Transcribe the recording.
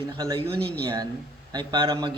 Pinakalayunin niyan ay para maging